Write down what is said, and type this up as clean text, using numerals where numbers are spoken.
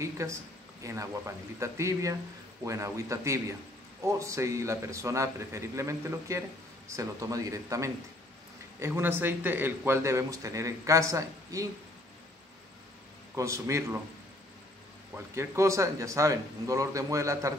En agua panelita tibia o en agüita tibia, o si la persona preferiblemente lo quiere, se lo toma directamente. Es un aceite el cual debemos tener en casa y consumirlo. Cualquier cosa, ya saben, un dolor de muela tarde.